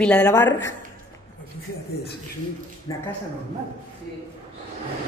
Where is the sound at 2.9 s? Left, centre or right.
Centre.